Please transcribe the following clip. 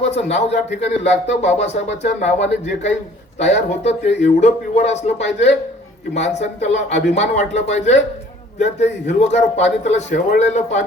बाबाचं नाव ज्या ठिकाणी लागतं, बाबासाहेबांच्या नावाने जे काही तयार होतं ते एवढं प्युअर असलं पाहिजे की माणसाने त्याला अभिमान वाटला पाहिजे. त्या ते हिरवगार पाणी, त्याला शेवळलेलं पाणी.